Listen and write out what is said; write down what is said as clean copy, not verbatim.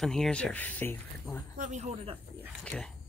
And here's her favorite one. Let me hold it up for you. Okay.